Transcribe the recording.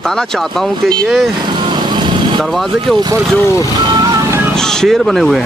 बताना चाहता हूँ कि ये दरवाजे के ऊपर जो शेर बने हुए हैं।